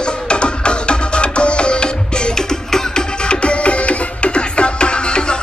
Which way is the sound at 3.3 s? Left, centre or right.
Left.